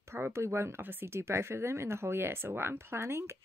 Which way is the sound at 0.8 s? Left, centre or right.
Right.